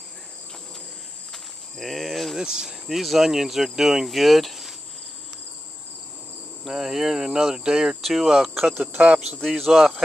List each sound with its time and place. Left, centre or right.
1.3 s cricket: centre
2.3 s speech: centre
6.6 s speech: centre
9.0 s speech: right
9.6 s speech: centre